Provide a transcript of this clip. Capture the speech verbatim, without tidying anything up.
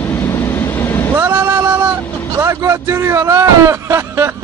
La la la la la. La götürüyor la.